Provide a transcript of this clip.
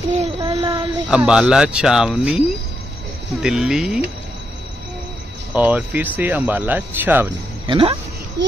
अम्बाला छावनी, दिल्ली और फिर से अम्बाला छावनी, है ना।